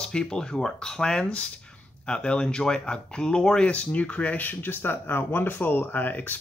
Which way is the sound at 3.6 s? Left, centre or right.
Left.